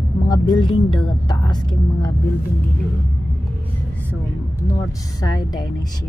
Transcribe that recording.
Mga building daw, taas kay mga building dito. So north side dahil siya.